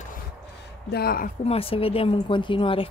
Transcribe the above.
Da, acum să vedem în continuare.